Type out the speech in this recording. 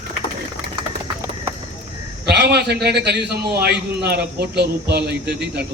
Trauma centre అంటే కనీసము 5.5 కోట్ల రూపాయలు అవుతుంది. దాంట్లో.